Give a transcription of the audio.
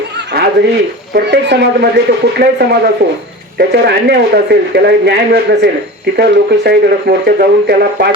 आजही प्रत्येक समाजामधले, तो कुठलाही समाज असो, त्याच्यावर अन्याय होत असेल, त्याला न्याय मिळत नसेल, तिथं लोकशाही धडक मोर्चा जाऊन त्याला पाठ.